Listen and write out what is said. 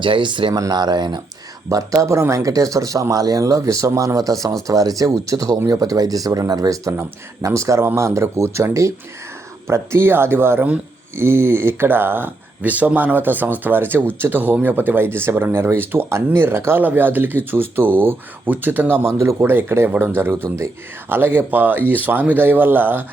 జై శ్రీమన్నారాయణ. భర్తాపురం వెంకటేశ్వర స్వామి ఆలయంలో విశ్వమానవత సంస్థ వారిచే ఉచిత హోమియోపతి వైద్య శిబిరం నిర్వహిస్తున్నాం. నమస్కారం అమ్మ, అందరూ కూర్చోండి. ప్రతి ఆదివారం ఇక్కడ విశ్వమానవత సంస్థ వారిచే ఉచిత హోమియోపతి వైద్య శిబిరం నిర్వహిస్తూ అన్ని రకాల వ్యాధులకి చూస్తూ ఉచితంగా మందులు కూడా ఇక్కడే ఇవ్వడం జరుగుతుంది. అలాగే ఈ స్వామి దయ వల్ల.